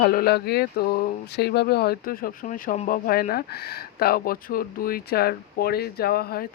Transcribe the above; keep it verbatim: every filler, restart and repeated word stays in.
ভালো লাগে। তো সেইভাবে হয়তো সবসময় সম্ভব হয় না, তাও বছর দুই চার পরে যাওয়া হয়।